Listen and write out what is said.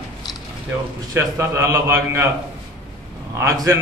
తీవ్ర కృషి చేస్తారు. దానిలో భాగంగా ఆక్సిజన్.